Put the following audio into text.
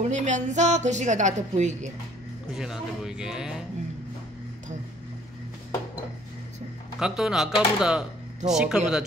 올리면서 글씨가 나한테 보이게. 글씨가 나한테 보이게. 더. 각도는 아까보다 더 C칼보다.